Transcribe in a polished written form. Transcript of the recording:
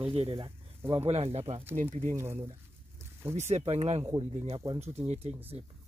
Ngekele la ngoba ngibona lapha kulempilo engcono la, ngoba isepa nxa ngiholile ngiyakwanisa ukuthi ngiyethenga isepa.